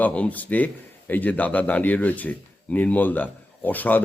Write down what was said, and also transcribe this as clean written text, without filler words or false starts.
Homestay. এই যে দাদা দাঁড়িয়ে রয়েছে, নির্মল দা, অসাধারণ।